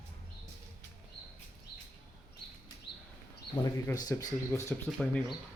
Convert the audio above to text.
మనకి ఇక్కడ స్టెప్స్, ఇగో స్టెప్స్ పైన ఇగో.